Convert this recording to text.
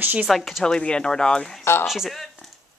She's like could totally be an indoor dog. Oh. She's.